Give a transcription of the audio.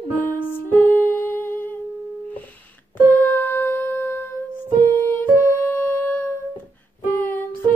Leben, dass die Welt in